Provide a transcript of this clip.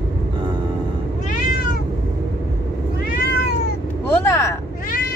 Luna!